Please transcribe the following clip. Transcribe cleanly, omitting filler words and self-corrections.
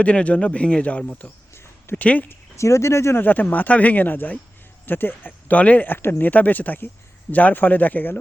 চিরদিনের জন্য ভেঙে যাওয়ার মতো। তো ঠিক চিরদিনের জন্য যাতে মাথা ভেঙে না যায়, যাতে দলের একটা নেতা বেঁচে থাকে, যার ফলে দেখা গেল।